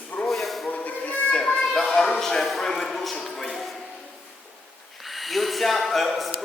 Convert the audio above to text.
Зброя пройде крізь серце, да? Оружие пройме душу твою. І оця